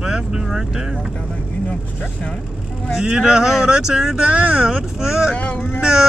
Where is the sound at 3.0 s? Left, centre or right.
Centre.